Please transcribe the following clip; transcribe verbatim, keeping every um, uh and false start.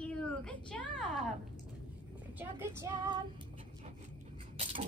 You. Good job. Good job, good job.